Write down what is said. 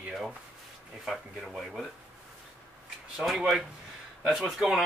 If I can get away with it. So anyway, that's what's going on.